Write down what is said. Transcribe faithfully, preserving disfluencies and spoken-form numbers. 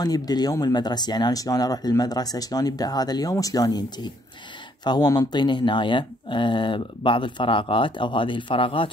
يبدأ اليوم المدرسي، يعني أنا شلون أروح للمدرسة، شلون يبدأ هذا اليوم وشلون ينتهي. فهو منطيني هنايا آه، بعض الفراغات أو هذه الفراغات.